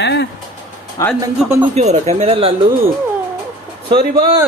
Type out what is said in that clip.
आज नंगू पंगू क्यों रखा है मेरा लालू? Sorry boy.